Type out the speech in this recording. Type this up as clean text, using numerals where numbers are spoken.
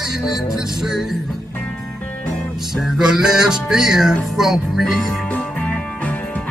To say, see the last dance for me.